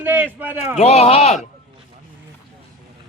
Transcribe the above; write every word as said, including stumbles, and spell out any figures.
జోహార్.